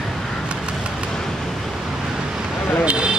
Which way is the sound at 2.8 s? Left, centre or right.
Centre.